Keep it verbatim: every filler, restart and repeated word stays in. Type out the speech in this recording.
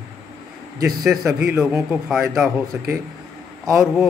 जिससे सभी लोगों को फ़ायदा हो सके और वो।